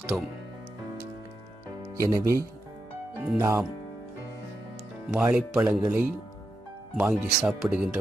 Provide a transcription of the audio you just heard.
எனவே நாம் வாழைப்பழங்களை வாங்கி சாப்பிடுகின்ற.